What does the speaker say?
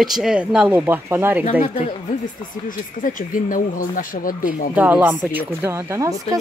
На лоба фонарик дайте. Нам Треба вивести Сережі, сказати, щоб він на угол нашого дому Да, вивів світ. лампочку, да, нас Бо то.